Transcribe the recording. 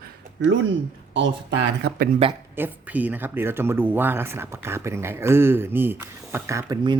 รุ่น All Star นะครับ เป็น Black FP นะครับ เดี๋ยวเราจะมาดูว่าลักษณะปากกาเป็นยังไง เออ นี่ปากกาเป็นมิ